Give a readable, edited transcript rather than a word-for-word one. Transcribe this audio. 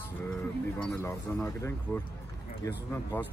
Մի բան էլ արձանագրենք, որ ես ուզում եմ փաստ։